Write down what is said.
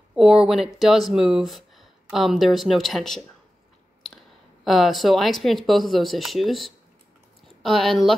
or when it does move, there's no tension. So I experienced both of those issues. And